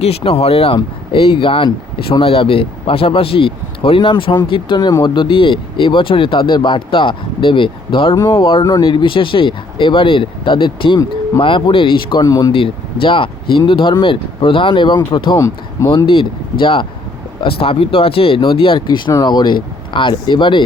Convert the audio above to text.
কৃষ্ণ হরে রাম এই গান শোনা যাবে। পাশাপাশি হরিনাম সংকীর্তনের মধ্য দিয়ে এবছরে তাদের বার্তা দেবে। ধর্ম বর্ণ নির্বিশেষে এবারের তাদের থিম মায়াপুরের ইস্কন মন্দির, যা হিন্দু ধর্মের প্রধান এবং প্রথম মন্দির, যা স্থাপিত আছে নদিয়ার কৃষ্ণনগরে। আর এবারে।